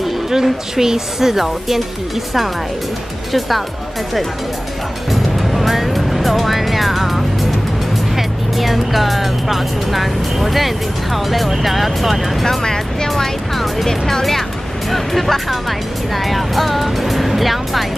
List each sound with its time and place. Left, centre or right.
0.0 s speech: centre
3.3 s speech: centre
5.1 s music: centre
8.2 s speech: centre
12.6 s speech: left
13.2 s speech: centre
14.9 s speech: centre